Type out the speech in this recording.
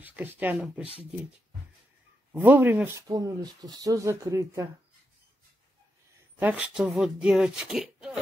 С Костяном посидеть. Вовремя вспомнили, что все закрыто. Так что вот, девочки.